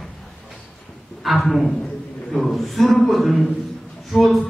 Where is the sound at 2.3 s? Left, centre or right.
Centre.